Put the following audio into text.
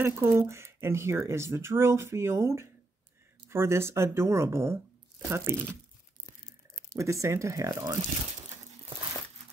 And here is the drill field for this adorable puppy with the Santa hat on.